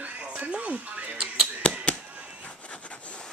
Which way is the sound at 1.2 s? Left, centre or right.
Centre.